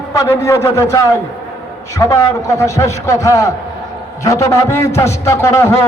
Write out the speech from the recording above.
পানে নিয়ে যেতে চাই। সবার কথা শেষ কথা, যতভাবেই চেষ্টা করা হোক।